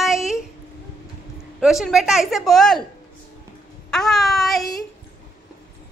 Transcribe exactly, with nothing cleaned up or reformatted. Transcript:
हाय रोशन बेटा, ऐसे बोल हाय।